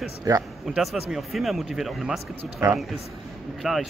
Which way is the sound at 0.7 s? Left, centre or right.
Centre.